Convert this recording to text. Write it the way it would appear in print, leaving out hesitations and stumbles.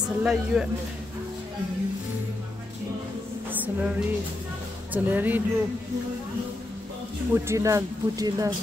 Salad yue. Celery, celery hnu. Putinan, putinan.